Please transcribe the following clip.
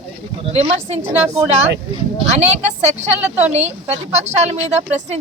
విమర్శించినా కూడా అనేక సెక్షన్లతోని ప్రతిపక్షాల మీద.